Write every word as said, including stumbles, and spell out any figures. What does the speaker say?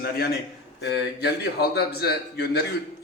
Yani e, geldiği halde bize gönderiyor.